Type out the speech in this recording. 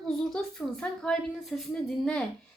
Huzurdasın. Sen kalbinin sesini dinle.